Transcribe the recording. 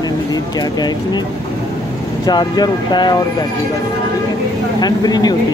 मज़ीद क्या क्या है इसमें, चार्जर होता है और बैटरी का, ठीक है, हैंड फ्री नहीं होती।